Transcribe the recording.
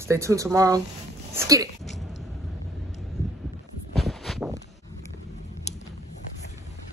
Stay tuned tomorrow. Let's get it.